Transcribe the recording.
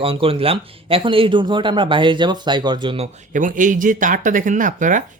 On করে নিলাম। এখন এই ড্রোন ক্যামেরাটা আমরা বাইরে যাবো ফ্লাই করার জন্য। এবং এই যে তারটা দেখেন না আপনারা,